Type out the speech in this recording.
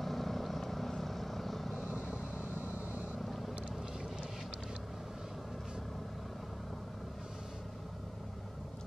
(no speech)